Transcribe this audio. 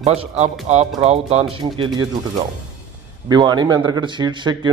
बस अब आप राव दान सिंह के लिए जुट जाओ। भिवानी महेंद्रगढ़ सीट से।